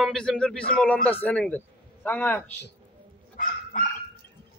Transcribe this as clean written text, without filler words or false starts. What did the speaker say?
Bizimdir, bizim olan da senindir. Sana yakışır.